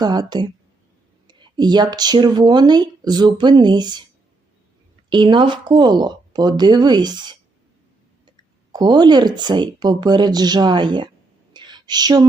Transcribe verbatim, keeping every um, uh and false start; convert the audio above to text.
Як червоний, зупинись і навколо подивись. Колір цей попереджає, що.